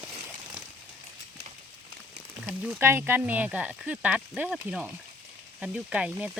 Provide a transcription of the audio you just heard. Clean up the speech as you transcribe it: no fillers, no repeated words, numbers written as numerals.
คันอยู่ใกล้กันแน่ก็คือตัดเด้อพี่น้อง คันอยู่ไกลแม่เต